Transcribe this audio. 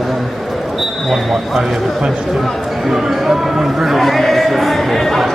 One what? Oh yeah, the clinch too. Yeah, that one bigger one that was. Yeah.